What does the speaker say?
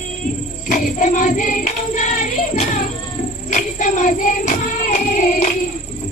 शेत माझे डोंगरी गाव, शेत माझे माहेरी.